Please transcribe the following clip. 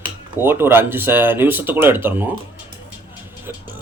போட்டு ஒரு 5 நிமிஷத்துக்குள்ளே எடுத்துடணும்.